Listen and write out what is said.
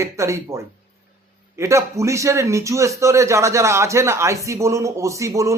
গ্রেপ্তারির পরে। এটা পুলিশের নিচু স্তরে যারা যারা আছেন, আইসি বলুন, ওসি বলুন।